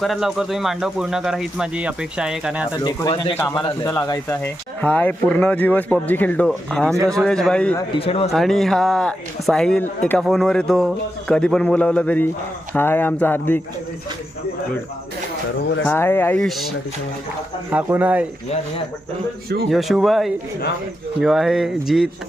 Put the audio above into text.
लवकरात लवकर तुम्ही मांडव पूर्ण करा, हीच माझी अपेक्षा आहे, कारण आता डेकोरेशनच्या कामाला सुद्धा लागायचं आहे. हा आहे पूर्ण दिवस पबजी खेळतो. हा आमचा सुरेश भाई आणि हा साहिल एका फोनवर येतो कधी पण बोलावलं तरी. हा आहे आमचा हार्दिक, हा आहे आयुष, हा कोण आहे? यशुबाई, यो आहे जीत.